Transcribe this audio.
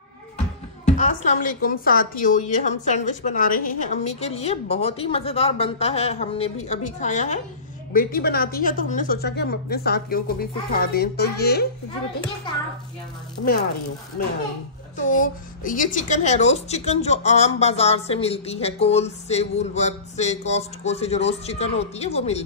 अस्सलाम वालेकुम साथियों, ये हम सैंडविच बना रहे हैं अम्मी के लिए, बहुत ही मज़ेदार बनता है, हमने भी अभी खाया है। बेटी बनाती है तो हमने सोचा कि हम अपने साथियों को भी सिखा दें। तो ये जी बेटे, मैं आ रही हूँ, मैं आ रही हूँ। तो ये चिकन है, रोस्ट चिकन, जो आम बाजार से मिलती है, कोल्स से, वूलवर्थ से, कॉस्टको से जो रोस्ट चिकन होती है वो मिलती।